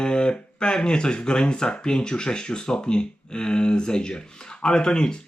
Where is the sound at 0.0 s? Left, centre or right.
Left.